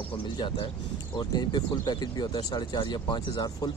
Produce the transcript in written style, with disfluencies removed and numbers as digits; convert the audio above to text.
आपको मिल जाता है। और कहीं पे फुल पैकेज भी होता है 4,500 या 5,000 फुल।